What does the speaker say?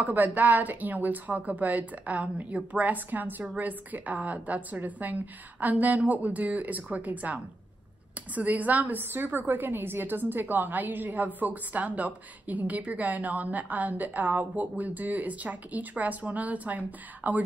About that, you know, we'll talk about your breast cancer risk, that sort of thing. And then what we'll do is a quick exam. So the exam is super quick and easy. It doesn't take long. I usually have folks stand up. You can keep your gown on, and what we'll do is check each breast one at a time, and we're